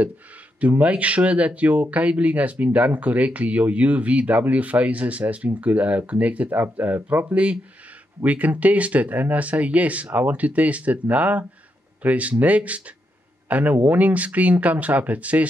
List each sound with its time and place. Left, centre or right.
0.6 s speech: right
6.5 s speech: right